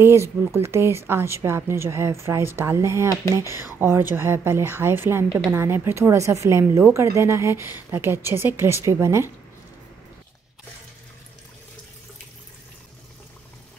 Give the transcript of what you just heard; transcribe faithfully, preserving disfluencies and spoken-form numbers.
तेज़, बिल्कुल तेज़ आंच पे आपने जो है फ्राइज़ डालने हैं अपने, और जो है पहले हाई फ्लेम पे बनाने हैं, फिर थोड़ा सा फ्लेम लो कर देना है ताकि अच्छे से क्रिस्पी बने।